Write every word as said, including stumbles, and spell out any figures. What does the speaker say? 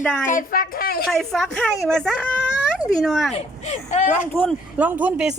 ได้ ใครฟักให้ ใครฟักให้มาซ่านพี่น้อง ลงทุนลงทุนไป